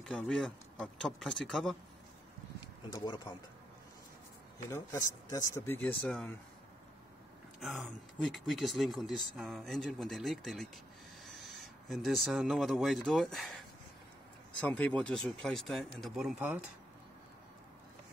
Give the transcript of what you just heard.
Rear top plastic cover and the water pump. You know, that's the biggest weakest link on this engine. When they leak, they leak. And there's no other way to do it. Some people just replace that in the bottom part.